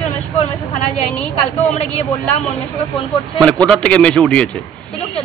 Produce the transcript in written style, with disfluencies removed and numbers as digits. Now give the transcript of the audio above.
ওর মেশো থানায় যায়নি। কালকেও আমরা গিয়ে বললাম, ওর মেশোকে ফোন করছে। মানে কোথা থেকে মেশো উঠিয়েছে?